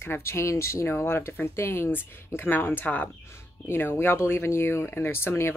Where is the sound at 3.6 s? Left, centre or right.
Left.